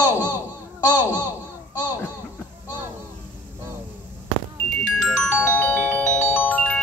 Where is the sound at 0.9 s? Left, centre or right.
Right.